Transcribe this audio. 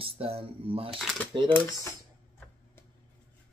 Than mashed potatoes.